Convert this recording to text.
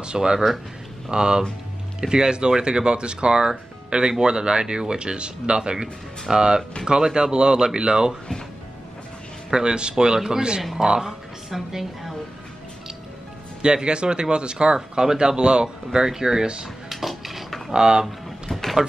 Whatsoever. If you guys know anything about this car, anything more than I do, which is nothing, comment down below and let me know. Apparently the spoiler comes off. Knock something out. Yeah, if you guys know anything about this car, comment down below. I'm very curious.